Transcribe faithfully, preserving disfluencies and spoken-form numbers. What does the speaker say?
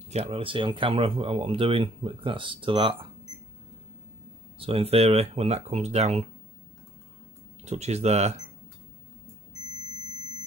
Can't really see on camera what I'm doing, but that's to that. So in theory, when that comes down, touches there.